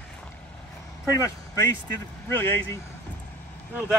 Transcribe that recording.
Pretty much beast, did it really easy. Little